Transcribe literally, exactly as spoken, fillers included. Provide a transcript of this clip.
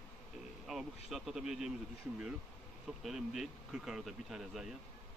E, ama bu kışı atlatabileceğimizi düşünmüyorum. Çok da önemli değil. kırk arıda bir tane zayiat.